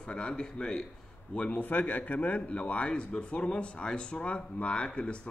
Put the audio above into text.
فأنا عندي حماية. والمفاجاه كمان، لو عايز performance، عايز سرعة، معاك.